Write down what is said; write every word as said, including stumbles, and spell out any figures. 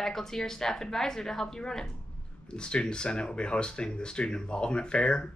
Faculty or staff advisor to help you run it. The Student Senate will be hosting the Student Involvement Fair.